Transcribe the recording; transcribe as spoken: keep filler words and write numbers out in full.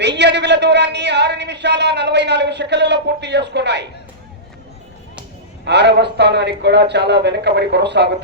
వెయ్యి అడుగుల దూరాన్ని ఆరు నిమిషాల నలభై నాలుగు సెకండ్లలో పూర్తి చేసుకున్నాయి. ఆరవ స్థానానికి కూడా చాలా వెనుకబడి కొనసాగుతుంది.